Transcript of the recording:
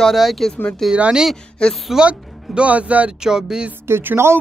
जा रहा है कि स्मृति ईरानी इस वक्त 2024 के चुनाव।